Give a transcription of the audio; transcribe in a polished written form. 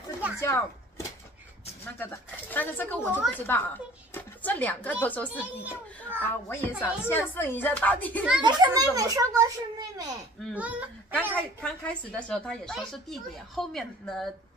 是比较那个的，但是这个我就不知道啊。这两个都说是弟弟啊，我也想见识一下到底。但是妹妹说过是妹妹。嗯，刚开始的时候他也说是弟弟，后面呢。